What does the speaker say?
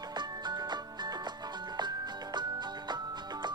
(no speech)